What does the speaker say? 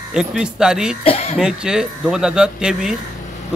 21 तारीख मेचे 2023.